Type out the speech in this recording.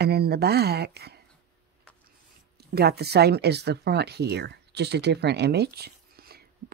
And in the back, got the same as the front here, just a different image.